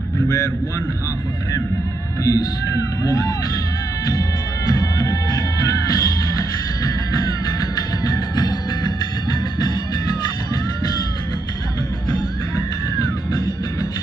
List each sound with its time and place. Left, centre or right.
2.2 s speech: left
4.6 s music: left
8.0 s music: left